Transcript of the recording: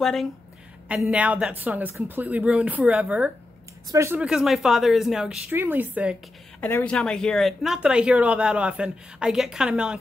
Wedding, and now that song is completely ruined forever, especially because my father is now extremely sick, and every time I hear it, not that I hear it all that often, I get kind of melancholic.